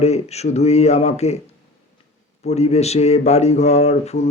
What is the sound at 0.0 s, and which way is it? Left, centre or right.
Speech, left.